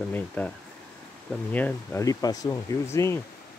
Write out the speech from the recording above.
Também tá caminhando. Ali passou um riozinho.